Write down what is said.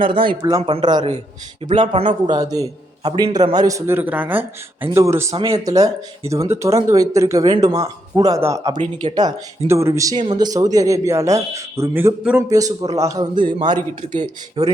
தான் இப்படிலாம் பண்ணுறாரு, இப்படிலாம் பண்ணக்கூடாது அப்படின்ற மாதிரி சொல்லியிருக்கிறாங்க. இந்த ஒரு சமயத்தில் இது வந்து திறந்து வைத்திருக்க வேண்டுமா கூடாதா அப்படின்னு கேட்டால், இந்த ஒரு விஷயம் வந்து சவுதி அரேபியாவில் ஒரு மிக பெரும் பேசு பொருளாக வந்து மாறிக்கிட்டு இருக்கு. இவர்.